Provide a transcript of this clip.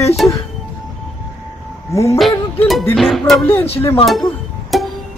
আহিছোঁ। মুম্বাইৰ দিল্লীৰ পৰা বুলি আনিছিলে মালটো।